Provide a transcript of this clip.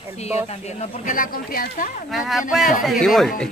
Sí, yo también. No, porque la confianza no tiene Ajá, puede ser. Aquí voy.